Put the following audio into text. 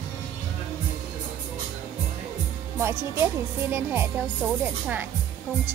Mọi chi tiết thì xin liên hệ theo số điện thoại.